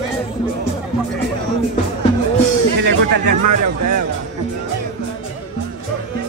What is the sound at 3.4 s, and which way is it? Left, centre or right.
Speech, right.